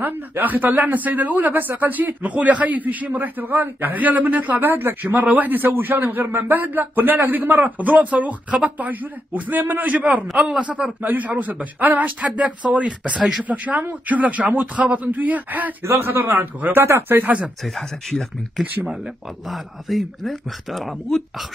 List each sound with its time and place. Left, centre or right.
0.0 s speech: right
5.0 s a man's voice: right
15.8 s a man's voice: right
17.6 s speech: centre